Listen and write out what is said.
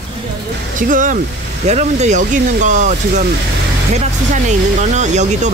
지금 여러분들 여기 있는 거 지금 대박수산에 있는 거는 여기도.